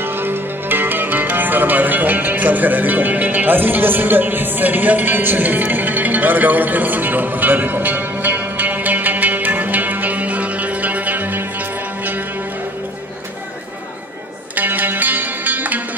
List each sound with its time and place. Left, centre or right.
0.0 s music: right
14.5 s music: right